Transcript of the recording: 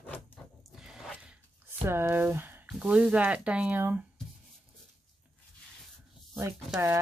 So glue that down like that.